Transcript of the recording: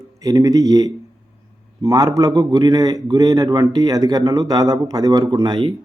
8A. మార్పులకు గురైనటువంటి అధికరణలు దాదాపు 10 వరకు ఉన్నాయి.